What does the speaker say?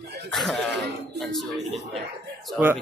And see what we can do from there. So well,